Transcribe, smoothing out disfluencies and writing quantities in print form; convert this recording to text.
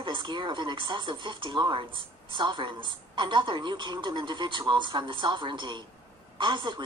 Gear of in excess of 50 lords, sovereigns, and other New Kingdom individuals from the sovereignty. As it was